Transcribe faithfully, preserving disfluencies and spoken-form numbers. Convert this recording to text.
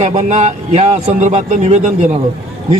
साहेबांना या संदर्भातलं निवेदन देणार आहोत.